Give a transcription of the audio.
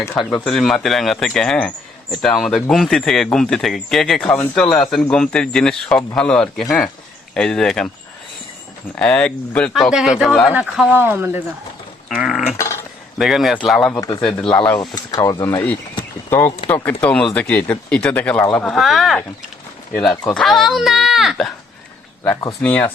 খাগড়াছড়ির মাটিরাঙ্গা থেকে, হ্যাঁ, এটা আমাদের গুমতি থেকে, গুমতি থেকে কে কে খাবেন চলে আসেন, গুমতির জিনিস সব ভালো আর কি। হ্যাঁ, এই যে দেখেন একবারে টকটকে লাল। খাওয়াও আমাদের। দেখেন গাছ লালা পড়তেছে, লালা পড়তেছে খাওয়ার জন্য। এই টক টক তরমুজ দেখি, এটা দেখে লালা পড়তেছে। দেখেন এই রাক্ষস, রাক্ষস নিয়ে।